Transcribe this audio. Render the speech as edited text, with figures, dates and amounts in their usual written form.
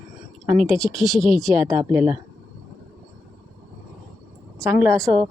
आणि त्याची खिशी घ्यायची आता आपल्याला. चांगलं असं.